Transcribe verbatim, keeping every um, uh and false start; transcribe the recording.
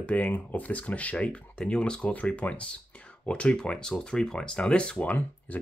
Being of this kind of shape, then you're gonna score three points, or two points, or three points. Now this one is a